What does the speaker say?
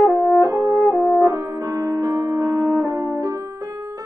(no speech)